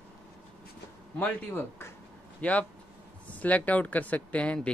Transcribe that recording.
Multi work, ये आप select out कर सकते हैं।